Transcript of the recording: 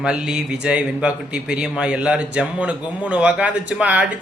மல்லி, விஜய், வெண்பாக்குட்டி, பெரியம்மா எல்லாரும் ஜம்முன்னு கும்முன்னு உக்காந்து சும்மா.